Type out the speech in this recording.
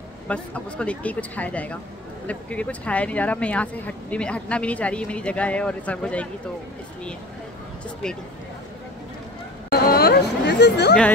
बस अब उसको देख के ही कुछ खाया जाएगा, मतलब क्योंकि कुछ खाया नहीं जा रहा। मैं यहाँ से हटना भी नहीं चाह रही, ये मेरी जगह है और सर्व हो जाएगी, तो इसलिए just waiting.